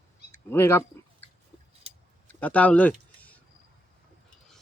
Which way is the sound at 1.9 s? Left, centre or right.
Right.